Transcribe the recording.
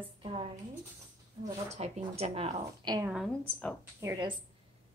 Guys, a little typing demo, and oh, here it is.